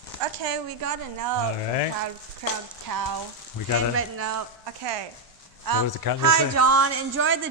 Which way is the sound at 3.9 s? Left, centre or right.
Right.